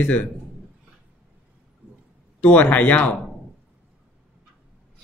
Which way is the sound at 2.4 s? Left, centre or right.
Left.